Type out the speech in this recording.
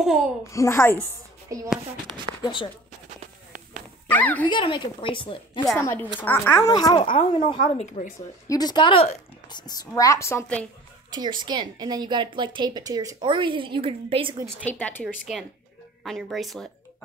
Nice. Hey, you want to try? Yeah, sure. Yeah, we got to make a bracelet. Next time I do this, I'm going to make a bracelet. I don't even know how to make a bracelet. You just got to wrap something to your skin, and then you got to tape it to your, or you could basically just tape that to your skin on your bracelet.